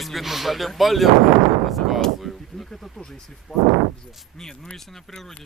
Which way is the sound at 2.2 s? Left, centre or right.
Centre.